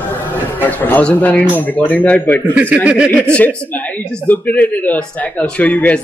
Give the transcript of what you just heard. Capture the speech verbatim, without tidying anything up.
I wasn't planning on recording that, but this man can eat chips, man. He just looked at it at a stack. I'll show you guys.